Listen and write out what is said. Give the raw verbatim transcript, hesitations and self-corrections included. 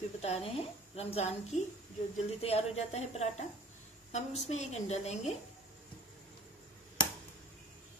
बता रहे हैं रमज़ान की, जो जल्दी तैयार हो जाता है पराठा। हम उसमें एक अंडा लेंगे।